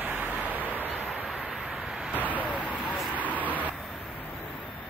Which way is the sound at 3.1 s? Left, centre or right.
Right.